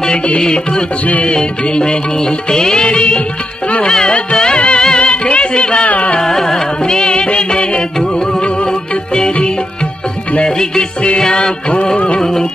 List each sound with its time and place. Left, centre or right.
0.4 s music: centre
5.9 s music: left
6.2 s music: centre
9.1 s music: centre
11.7 s music: left